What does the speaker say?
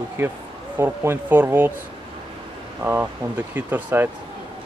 We have 4.4 volts on the heater side.